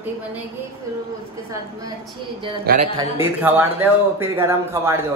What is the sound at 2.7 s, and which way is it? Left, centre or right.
Speech, right.